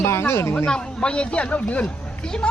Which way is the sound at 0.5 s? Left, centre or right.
Centre.